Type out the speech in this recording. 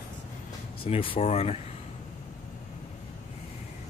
It's a new 4Runner.